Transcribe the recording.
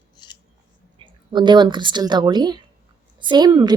ಒಂದೇ ಒಂದು ಕ್ರಿಸ್ಟಲ್ ತಗೊಳ್ಳಿ, ಸೇಮ್.